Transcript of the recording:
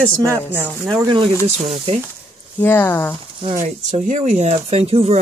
This map now. Now we're going to look at this one, okay? Yeah. All right, so here we have Vancouver.